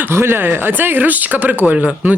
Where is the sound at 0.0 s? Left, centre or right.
Right.